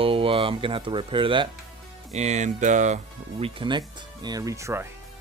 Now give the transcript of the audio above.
I'm gonna have to repair that and reconnect and retry.